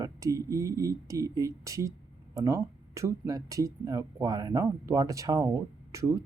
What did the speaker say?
T E E T H teeth ပေါ့နော်။ Tooth နဲ့ teeth နဲ့ကွာတယ်နော်။သွားတစ်ချောင်းကို tooth။